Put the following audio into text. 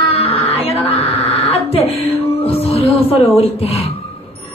ー、やだなーって恐る恐る降りて。